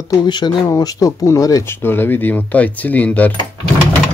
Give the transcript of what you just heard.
Tu više nemamo što puno reći, dole vidimo taj cilindar.